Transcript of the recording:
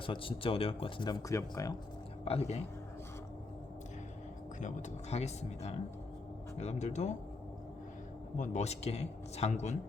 진짜 어려울 것 같은데 한번 그려볼까요? 빠르게 그려보도록 하겠습니다. 여러분들도 한번 멋있게 장군.